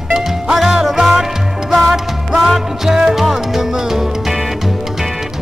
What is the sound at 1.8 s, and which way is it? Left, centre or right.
Music, centre.